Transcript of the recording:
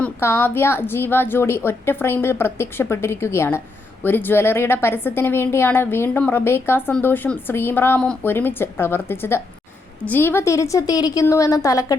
കാവ്യ ജീവ ജോഡി ഒറ്റ ഫ്രെയിമിൽ പ്രത്യക്ഷപ്പെട്ടിരിക്കുകയാണ്. ഒരു ജ്വല്ലറിയുടെ പരസ്യത്തിന് വേണ്ടിയാണ് വീണ്ടും റബേക്ക സന്തോഷും ശ്രീറാമും ഒരുമിച്ച് പ്രവർത്തിച്ചത്. ജീവ തിരിച്ചെത്തിയിരിക്കുന്നുവെന്ന തലക്കെട്ട്.